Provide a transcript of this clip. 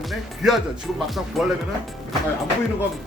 귀하죠. 지금 막상 구하려면은 안 보이는 건.